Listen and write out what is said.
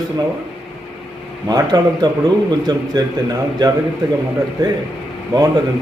చేస్తున్నావా? మాట్లాడేటప్పుడు కొంచెం జాగ్రత్తగా మాట్లాడితే బాగుంటుంది.